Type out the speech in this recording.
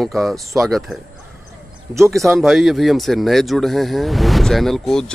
का स्वागत है। जो किसान भाई अभी हमसे नए जुड़ रहे हैं वो चैनल को।